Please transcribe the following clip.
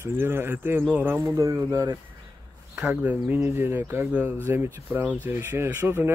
Е те едно рамо да ви удари, как да мине деня, как да вземете правилните решения, защото.